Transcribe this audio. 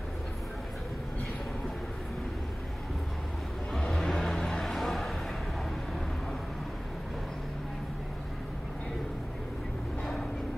(no speech)